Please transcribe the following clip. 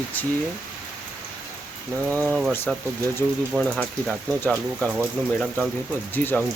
છીએ ને. વરસાદ તો ઘેર જવું હતું, પણ આખી રાતનો ચાલુ, કાલ હોજનો મેડમ ચાલુ થયો તો હજી ચાલુ.